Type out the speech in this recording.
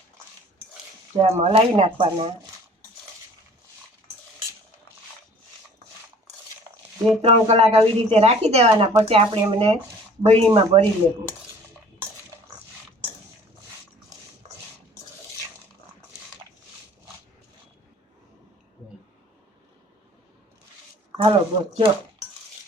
જો આમ હલાવી નાખવાના. 2-3 કલાક આવી રીતે રાખી દેવાના, પછી આપણે એમને બરણીમાં ભરી લેવું. હાલો બસ જો.